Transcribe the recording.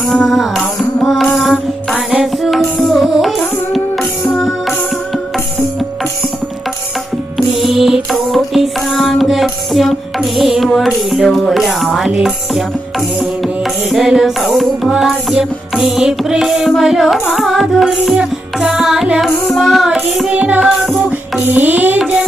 అమ్మా అనసూయమ్మ. నీ తోటి సాంగత్యం, నీ ఒడిలో లాలిత్యం, నీ నీడలో సౌభాగ్యం, నీ ప్రేమలో మాధుర్యం చాలమ్మా ఇవి నాకు ఈ.